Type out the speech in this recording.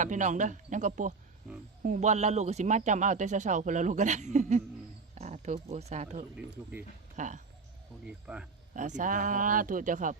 พี่น้องเด้อยังก็ปู หูบอลแล้วลูกก็สิมาจำเอาแต่เช้าๆพุ่นละลูกก็ได้ สาธุปู่สาธุ โชคดีโชคดี ค่ะ โชคดีไป สาธุเจ้าค่ะ